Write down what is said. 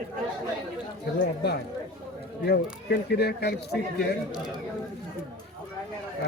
Hello, Abba. Yow, kel kide kan speed ke.